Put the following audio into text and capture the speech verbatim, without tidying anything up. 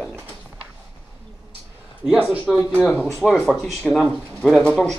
Ясно, что эти условия фактически нам говорят о том, что